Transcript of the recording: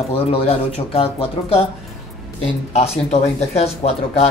Poder lograr 8K, 4K a 120 Hz, 4K.